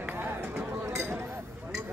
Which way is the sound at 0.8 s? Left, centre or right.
Right.